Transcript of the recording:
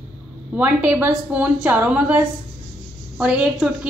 1 tablespoon चारों मगज़ और 1 चुटकी।